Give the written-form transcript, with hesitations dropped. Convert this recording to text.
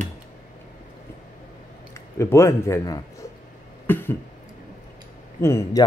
也不会很甜啊。